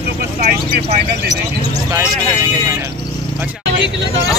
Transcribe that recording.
तो 27 में फाइनल दे देंगे। 27 में दे देंगे फाइनल। अच्छा।